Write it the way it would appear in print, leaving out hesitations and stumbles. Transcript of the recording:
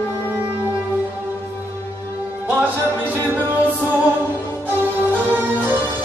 Başım.